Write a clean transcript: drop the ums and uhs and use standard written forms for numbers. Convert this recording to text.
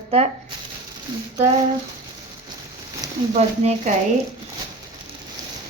ಮತ್ತು ಬದನೆಕಾಯಿ.